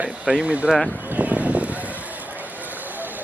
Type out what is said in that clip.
Time ಇದ್ದರೆ.